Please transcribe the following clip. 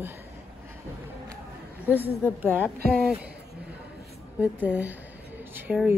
This is the backpack with the cherry.